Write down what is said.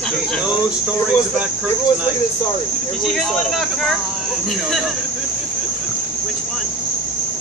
No stories about Kirk tonight. Everyone's looking at sorry. Did you hear the one about Kirk? No. Which one?